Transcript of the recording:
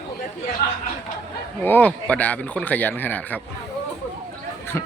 โอ้ป้าดาเป็นคนขยันขนาดครับ